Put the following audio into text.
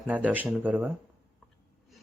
દર્શન કરવા.